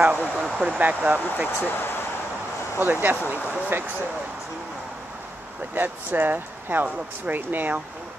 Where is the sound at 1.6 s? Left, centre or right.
Left.